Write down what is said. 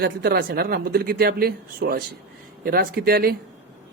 घातली तर रास येणार ना. मुद्दल किती आपली? 1600. हे रास किती आली?